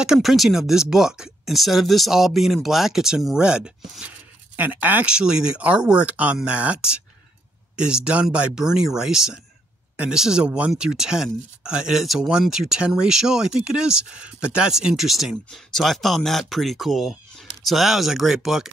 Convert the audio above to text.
Second printing of this book, instead of this all being in black, it's in red. And actually, the artwork on that is done by Bernie Wrightson. And this is a 1 through 10. It's a 1 through 10 ratio, I think it is. But that's interesting. So I found that pretty cool. So that was a great book.